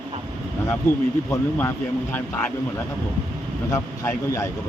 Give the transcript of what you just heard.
นะครับผู้มีอิทธิพลหรือมาเฟียเมืองไทยตายไปหมดแล้วครับผมนะครับไทยก็ใหญ่กว่า